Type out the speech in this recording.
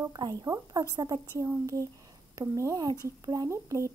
I hope आप सब अच्छे होंगे। तो मैं आज एक पुरानी प्लेट।